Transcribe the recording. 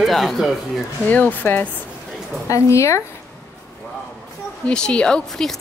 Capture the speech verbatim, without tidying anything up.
Dan. Vliegtuig hier. Heel vet. En hier? Hier zie je ook vliegtuigen.